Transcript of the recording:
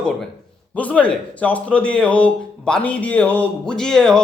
করবেন, বুঝতে পারলে? সে অস্ত্র দিয়ে হোক, বাণী দিয়ে হোক, বুঝিয়ে হোক।